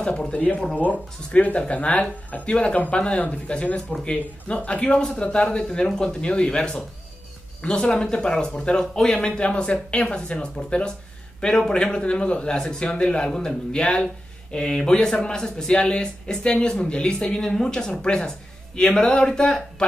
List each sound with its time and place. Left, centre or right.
0.0 s speech: centre
0.3 s speech: left